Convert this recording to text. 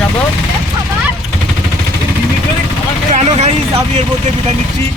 যাবো। Hello guys, আমি এর মধ্যে বিদায় নিচ্ছি।